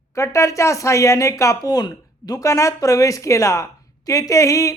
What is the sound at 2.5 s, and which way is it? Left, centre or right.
A woman's voice, left.